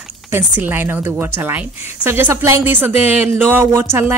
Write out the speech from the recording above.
pencil liner on the waterline. So I'm just applying this on the lower waterline.